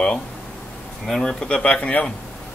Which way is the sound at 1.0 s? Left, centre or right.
Centre.